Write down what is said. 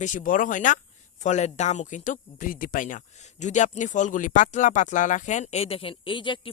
বেশি বড় হয় না, ফলের দামও কিন্তু বৃদ্ধি পায় না। যদি আপনি ফলগুলি পাতলা পাতলা রাখেন, এই দেখেন এই যে একটি।